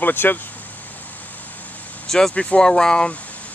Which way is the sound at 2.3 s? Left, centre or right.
Left.